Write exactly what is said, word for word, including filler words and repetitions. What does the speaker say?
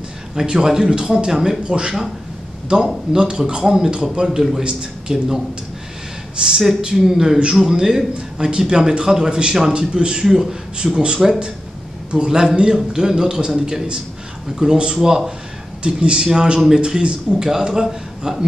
hein, qui aura lieu le trente et un mai prochain dans notre grande métropole de l'Ouest, qui est Nantes. C'est une journée, hein, qui permettra de réfléchir un petit peu sur ce qu'on souhaite pour l'avenir de notre syndicalisme. Hein, que l'on soit technicien, agent de maîtrise ou cadre, hein,